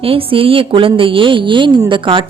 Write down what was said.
சிறிய குழந்தையே, ஏன் இந்த காட்டில்?